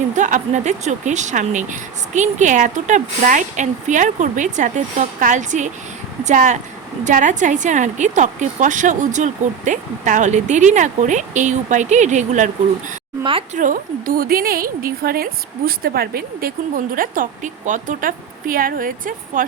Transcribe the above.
কিন্তু আপনাদের চোখের সামনেই। স্কিনকে এতটা bright and fair করবে যাতে ত্বক কালচে, যারা চাইছেন আর কি ত্বককে ফর্সা উজ্জ্বল করতে, তাহলে দেরি না করে এই উপায়টি রেগুলার করুন। মাত্র দুদিনেই ডিফারেন্স বুঝতে পারবেন। দেখুন বন্ধুরা, ত্বকটি কতটা ফেয়ার হয়েছে।